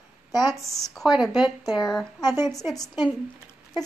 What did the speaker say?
That's quite a bit there. I think it's